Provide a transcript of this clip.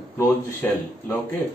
Closed shell. Okay.